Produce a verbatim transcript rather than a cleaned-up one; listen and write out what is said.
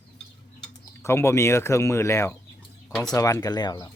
ของบ่มีก็เครื่องมือแล้ว ของสวรรค์ก็แล้วแล้ว